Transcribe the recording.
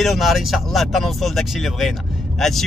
ونهار ان شاء الله حتى نوصل داكشي اللي بغينا. هادشي.